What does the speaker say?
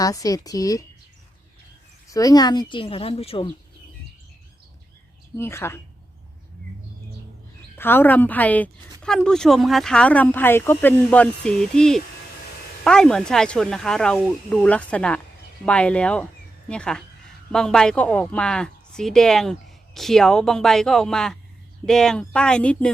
เศรษฐี สวยงามจริงๆค่ะท่านผู้ชม นี่ค่ะ เท้ารำไพท่านผู้ชมคะเท้ารำไพก็เป็นบอนสีที่ ป้ายเหมือนชายชนนะคะ เราดูลักษณะใบแล้วเนี่ยค่ะ บางใบก็ออกมาสีแดงเขียวบางใบก็ออกมา แดงป้ายนิดนึง